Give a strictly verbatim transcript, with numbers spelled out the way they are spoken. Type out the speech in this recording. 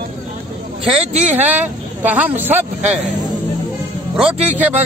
खेती है तो हम सब है। रोटी के बगैर।